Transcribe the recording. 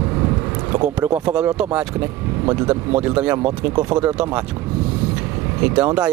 Eu comprei com afogador automático, né? O modelo da minha moto vem com afogador automático. Então daí.